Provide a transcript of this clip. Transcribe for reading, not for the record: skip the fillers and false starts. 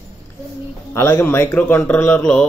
అలాగే మైక్రో కంట్రోలర్లో